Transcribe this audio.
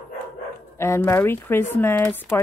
And Merry Christmas.